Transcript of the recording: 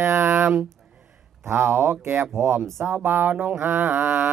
เฒ่าแก่พร้อมสาวบ่าวน้องหา